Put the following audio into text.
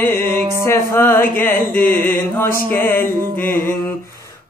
Sefa geldin, hoş geldin.